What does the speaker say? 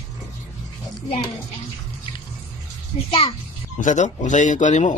Isa. Unsa to? Unsa yung kuan nimo?